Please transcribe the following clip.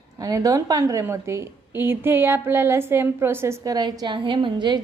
आणि 2 पांढरे मोती. इथे आपल्याला सेम प्रोसेस करायची आहे, म्हणजे.